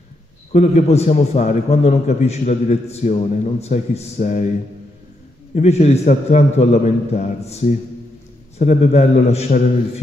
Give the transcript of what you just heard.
Quello che possiamo fare quando non capisci la direzione, non sai chi sei, invece di stare tanto a lamentarsi, sarebbe bello lasciare nel